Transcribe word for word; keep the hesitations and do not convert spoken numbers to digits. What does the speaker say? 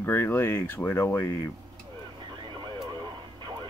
Great Lakes, wait away.